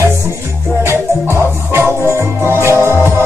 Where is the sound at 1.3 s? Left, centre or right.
Right.